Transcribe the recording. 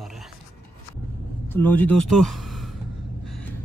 तो लो जी दोस्तों।